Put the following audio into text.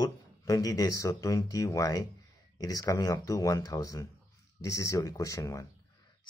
20 days, so 20y, it is coming up to 1000. This is your equation 1.